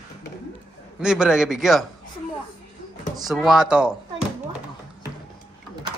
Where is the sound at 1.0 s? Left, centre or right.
Centre.